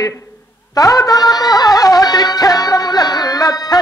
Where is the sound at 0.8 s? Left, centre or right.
Left.